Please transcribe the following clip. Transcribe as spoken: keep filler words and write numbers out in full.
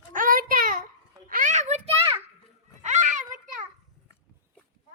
Ah, buta. Ah, buta. Ah, buta.